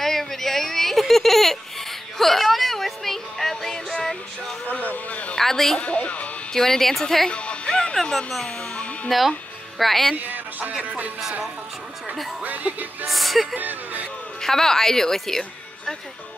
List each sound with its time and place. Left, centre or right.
0.0 s a sound: centre
4.9 s a sound: left
5.4 s speech: centre
5.8 s speech: left
6.5 s a woman's voice: centre
7.2 s music: left
9.1 s music: centre
10.1 s speech: right
10.8 s music: right
12.4 s speech: right
13.0 s music: centre
13.6 s speech: right
14.4 s a woman's voice: centre